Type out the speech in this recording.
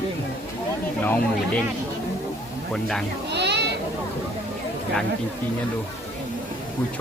น้องหมูเด้ง คนดัง ดังจริงๆนะดู ผู้ช